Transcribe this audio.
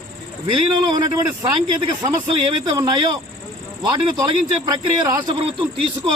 విలీనంలో ఉన్నటువంటి సాంకేతిక సమస్యలు ఏవైతే ఉన్నాయో వాటిని తొలగించే ప్రక్రియ రాష్ట్ర ప్రభుత్వం.